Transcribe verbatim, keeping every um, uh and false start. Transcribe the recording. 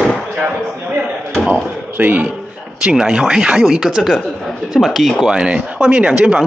哦，所以进来以后，哎，还有一个这个，这么奇怪呢。外面两间房。